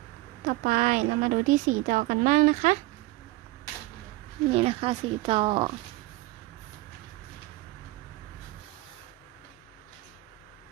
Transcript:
ต่อไปเรามาดูที่สีจอกันบ้างนะคะ นี่นะคะสีจอ